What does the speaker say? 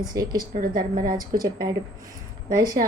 శ్రీకృష్ణుడు ధర్మరాజుకు చెప్పాడు.